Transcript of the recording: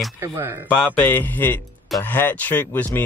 It was. Mbappe hit a hat trick, which means